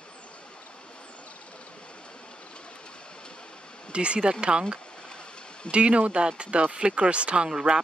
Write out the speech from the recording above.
Do you see that tongue? Do you know that the flicker's tongue wraps